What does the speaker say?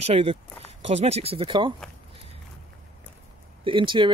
Show you the cosmetics of the car. The interior.